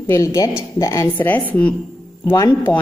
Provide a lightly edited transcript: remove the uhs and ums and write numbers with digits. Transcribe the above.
We'll get the answer as 1.